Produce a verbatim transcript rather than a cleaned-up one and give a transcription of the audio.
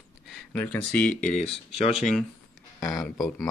And you can see it is charging, and both